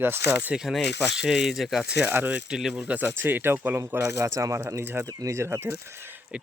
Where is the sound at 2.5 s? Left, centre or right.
Centre.